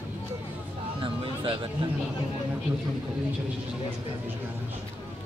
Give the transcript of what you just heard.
Nem, én felvettem. Minden alkalommal megtörténik a bilincselés és a magázat elvizsgálás.